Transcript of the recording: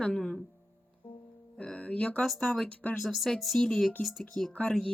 Ну, яка ставить, перш за все, цілі якісь такі кар'єрні.